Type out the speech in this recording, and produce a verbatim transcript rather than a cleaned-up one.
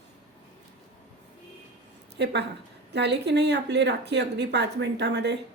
हे पहा, झाली की नाही आपली राखी अगदी पाच मिनिटामध्ये.